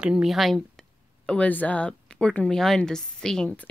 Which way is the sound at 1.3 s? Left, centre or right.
Left.